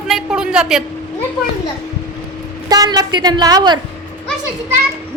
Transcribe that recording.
नाही, पडून जातेत. नाही पडून जात. ताण लागते त्यांना, आवर. कशाची ताण?